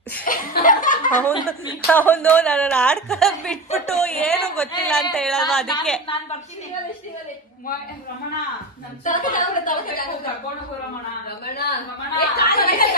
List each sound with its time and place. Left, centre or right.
0.2 s speech: left
1.9 s speech: centre
9.0 s speech: left
11.4 s speech: left